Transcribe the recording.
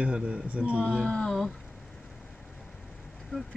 他的身体。哇。特。